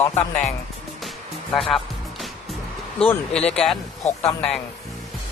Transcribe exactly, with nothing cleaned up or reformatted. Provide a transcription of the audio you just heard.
องตำแหน่ง นะครับ รุ่น Elegant หก ตำแหน่ง